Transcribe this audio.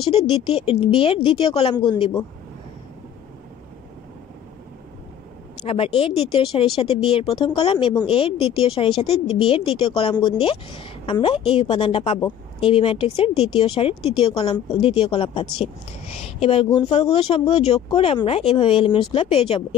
সাথে বি এর দ্বিতীয় কলাম গুণ দিব। আবার এর দ্বিতীয় সারির সাথে বি এর প্রথম কলাম এবং এর দ্বিতীয় সারির সাথে বি এর দ্বিতীয় কলাম গুণ দিয়ে আমরা এই উপাদানটা পাবো। এবি ম্যাট্রিক্সের দ্বিতীয় সারির দ্বিতীয় কলাম পাচ্ছি। এবার গুণফলগুলো সবগুলো যোগ করে আমরা এভাবে এলিমেন্টসগুলো পেয়ে যাব।